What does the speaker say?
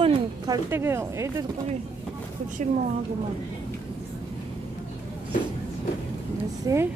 갈 때가 애들 거기 급식 뭐 하고 뭐. You see?